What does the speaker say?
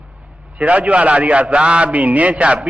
ခြေထောက်ကြွလာသည်ကစပြီးနင်းချ။